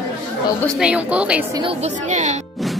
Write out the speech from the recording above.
Paubos na yung cookies. Sinubos niya.